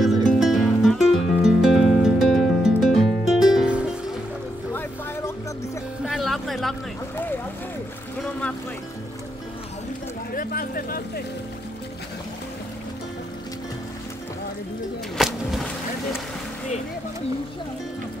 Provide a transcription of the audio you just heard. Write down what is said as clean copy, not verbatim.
লাভ নাই, লাভ নাই, কোনো মাছ নাই। পাঁচতে পাঁচতে।